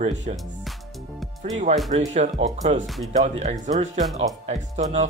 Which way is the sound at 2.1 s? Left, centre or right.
Right.